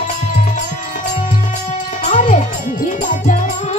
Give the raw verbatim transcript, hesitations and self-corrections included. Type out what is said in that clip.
अरे धीरा जवान।